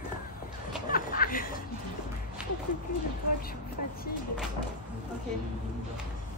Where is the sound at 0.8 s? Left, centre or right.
Left.